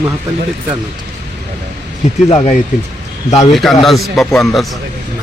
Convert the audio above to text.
महापालिकेत का नव्हतं? किती जागा येतील दावे? एक अंदाज बापू, अंदाज.